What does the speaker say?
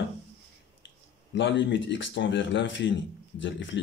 La limite x tend vers l'infini ديال f.